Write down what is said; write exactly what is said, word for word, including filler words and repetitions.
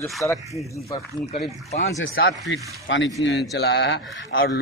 जो सड़क पर करीब पाँच से सात फीट पानी चला है और।